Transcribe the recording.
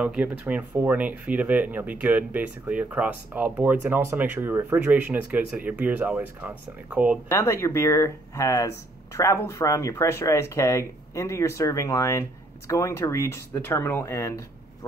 Get between 4 and 8 feet of it and you'll be good basically across all boards. And also make sure your refrigeration is good so that your beer is always constantly cold. Now that your beer has traveled from your pressurized keg into your serving line, it's going to reach the terminal end.